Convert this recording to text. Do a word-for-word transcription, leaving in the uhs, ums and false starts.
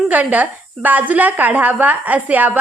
गंड बाजूला काढावा असे आवाहन.